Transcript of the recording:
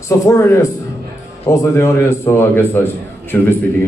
So foreigners also in the audience, so I guess I should be speaking.